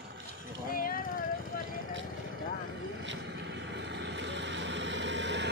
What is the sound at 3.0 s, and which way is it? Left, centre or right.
Vehicle, right.